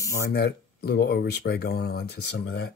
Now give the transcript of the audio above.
Mind that little overspray going on to some of that.